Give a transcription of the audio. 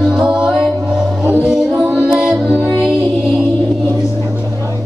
More little memories.